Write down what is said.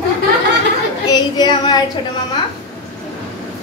এই যে আমার ছোট মামা।